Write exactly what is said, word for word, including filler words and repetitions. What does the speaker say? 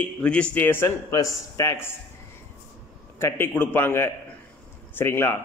Registration plus tax கட்டி கொடுப்பாங்க, சரிங்களா?